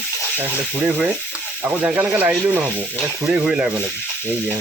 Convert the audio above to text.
চাৰিওফালে ঘূৰে ঘূৰে। আকৌ যেনেকৈ এনেকৈ লাৰিলেও নহ'ব, এনেকৈ ঘূৰে ঘূৰে লাৰিব লাগে। এইয়া।